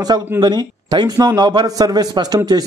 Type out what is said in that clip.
కొనసాగుతుందని times now Navabharat survey స్పష్టం చేసింది.